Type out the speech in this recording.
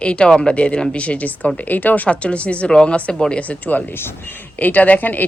এইটাও আমরা দিয়ে দিলাম বিশেষ ডিসকাউন্ট। এইটাও 47 ইঞ্চি লং আছে, বডি আছে 44। এইটা দেখেন।